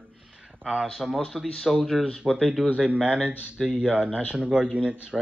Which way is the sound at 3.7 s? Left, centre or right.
Right.